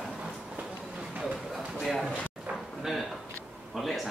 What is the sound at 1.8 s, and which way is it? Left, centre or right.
Speech, centre.